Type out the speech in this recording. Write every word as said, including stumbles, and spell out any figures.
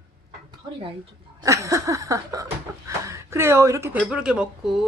허리 라인 좀 나왔어요. 그래요. 이렇게 배부르게 먹고.